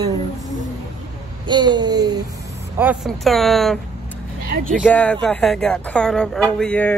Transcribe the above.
Yes, awesome time. You guys, I had got caught up earlier.